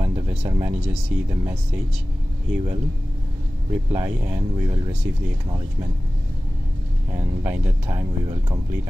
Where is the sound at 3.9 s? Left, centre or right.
Centre.